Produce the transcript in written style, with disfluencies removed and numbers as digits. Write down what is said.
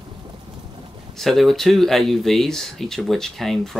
So there were two AUVs, each of which came from